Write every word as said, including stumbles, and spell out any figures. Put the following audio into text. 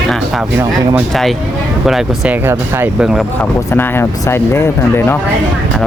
อ่ะฝากพี่น้องเป็นกำลังใจกดไลค์กดแชร์กด subscribe เบิ่งแล้วข่าวโฆษณาให้เราใส่เด้อเพิ่นเด้อเนาะอ่ะ